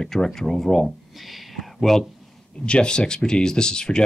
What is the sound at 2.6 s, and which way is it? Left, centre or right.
Speech, centre.